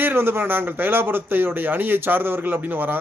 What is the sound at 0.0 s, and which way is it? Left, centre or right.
Speech, right.